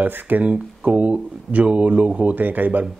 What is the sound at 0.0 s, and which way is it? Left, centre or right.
Speech, right.